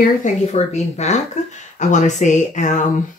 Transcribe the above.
Here, thank you for being back. I want to say